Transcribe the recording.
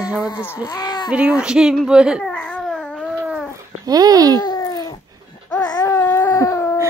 Hell with this video game, but hey.